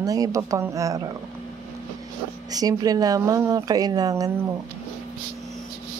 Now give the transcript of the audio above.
Ng iba pang araw. Simple lamang ang kailangan mo.